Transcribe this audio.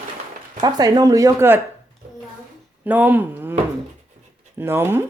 ปั๊บใส่นมหรือโยเกิร์ต นม นม